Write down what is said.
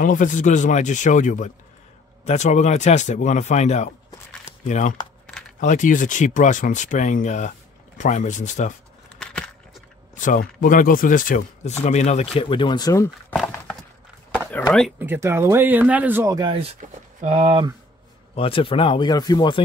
Don't know if it's as good as the one I just showed you, but that's why we're going to test it. We're going to find out, you know. I like to use a cheap brush when I'm spraying primers and stuff. So we're going to go through this too. This is going to be another kit we're doing soon. All right, get that out of the way, and that is all, guys. Well, that's it for now. We got a few more things.